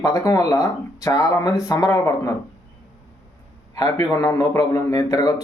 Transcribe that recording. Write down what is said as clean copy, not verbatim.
పథకం వల్ల చాలామంది సంబరాలు పడుతున్నారు. హ్యాపీగా ఉన్నాం, నో ప్రాబ్లం, మేము తిరగచ్చు.